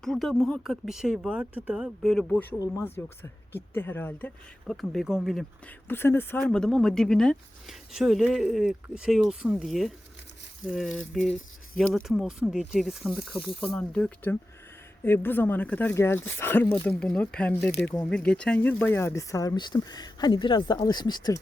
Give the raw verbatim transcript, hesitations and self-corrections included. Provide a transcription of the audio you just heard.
Burada muhakkak bir şey vardı da böyle boş olmaz yoksa. Gitti herhalde. Bakın begonvilim. Bu sene sarmadım ama dibine şöyle şey olsun diye, bir yalıtım olsun diye ceviz fındık kabuğu falan döktüm. E, bu zamana kadar geldi, sarmadım bunu. Pembe begonvil. Geçen yıl bayağı bir sarmıştım. Hani biraz da alışmıştır.